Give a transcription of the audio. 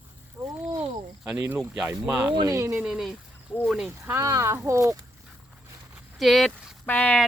โอ้ อันนี้ลูกใหญ่มากเลย โอ้นี่นี่นี่นี่โอ้นี่5 6 7 8